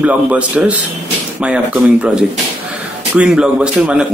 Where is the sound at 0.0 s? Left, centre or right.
Right.